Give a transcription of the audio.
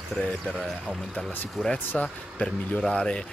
Per aumentare la sicurezza, per migliorare.